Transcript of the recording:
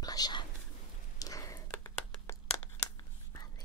Blusher.